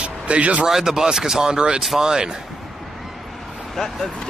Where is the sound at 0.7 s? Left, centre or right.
Centre.